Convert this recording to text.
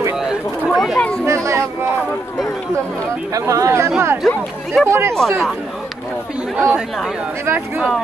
Snälla jag var. Hjalmar, du får ett sudd. Ja, det är värt guld.